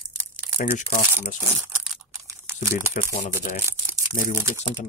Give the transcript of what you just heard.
Fingers crossed on this one. This will be the fifth one of the day. Maybe we'll get something.